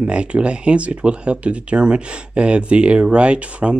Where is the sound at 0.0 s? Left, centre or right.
Right.